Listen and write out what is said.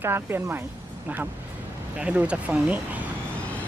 การเปลี่ยนใหม่นะครับ เดี๋ยวให้ดูจากฝั่งนี้